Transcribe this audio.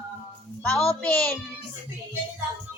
Pa-open.